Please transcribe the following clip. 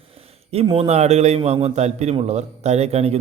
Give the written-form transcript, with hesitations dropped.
ഈ മൂന്ന് ആടുകളെയും വാങ്ങുവാൻ താല്പര്യമുള്ളവർ താഴെ കാണിക്കുന്ന